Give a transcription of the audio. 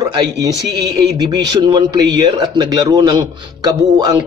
Ay NCAA Division 1 player at naglaro ng kabuuang